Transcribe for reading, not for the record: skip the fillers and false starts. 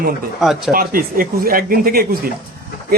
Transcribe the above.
মধ্যে। আচ্ছা। Per piece 21, একদিন থেকে 21 দিন।